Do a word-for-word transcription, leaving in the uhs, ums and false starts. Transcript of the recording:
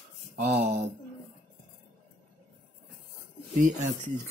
of P x is.